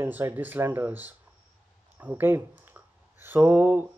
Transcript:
Inside the cylinders. Okay, so.